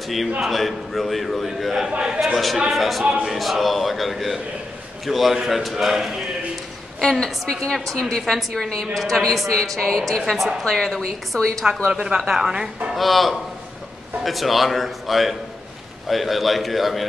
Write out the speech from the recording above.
Team played really, really good, especially defensively, so I got to give a lot of credit to them. And speaking of team defense, you were named WCHA Defensive Player of the Week. So will you talk a little bit about that honor? It's an honor. I like it. I mean,